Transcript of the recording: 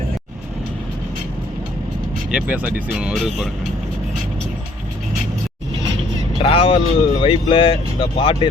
APSRTC ஒன்று வருது பாருங்க. ட்ராவல் வைப்பில் இந்த பாட்டு.